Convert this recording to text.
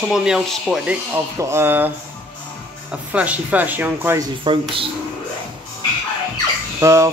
I'm on the old Spotted Dick. I've got a flashy flashy on Crazy Fruits. But